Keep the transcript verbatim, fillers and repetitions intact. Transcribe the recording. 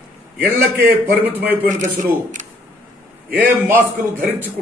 ఇళ్లకే పరిమితమైపోయిన దశలో ఏ మాస్కులు ధరించు.